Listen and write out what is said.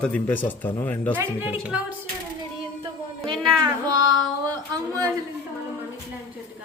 దింపేసి వస్తాను, ఎండ వస్తుంది కొంచెం. క్లౌడ్స్ చూడండి ఎంత బాగున్నాయి. నిన్న. వావ్, అమ్మ అసలు.